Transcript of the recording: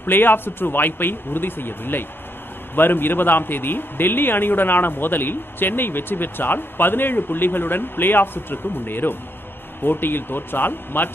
Play off சுற்று வாய்ப்பை உறுதி செய்யவில்லை. வரும் 20ஆம் தேதி டெல்லி அணியுடனான மோதலில் சென்னை வெற்றி பெற்றால் 17 புள்ளிகளுடன் பிளே ஆஃப் சுற்றுக்கு முன்னேறும். போட்டியில் தோற்றால் மற்ற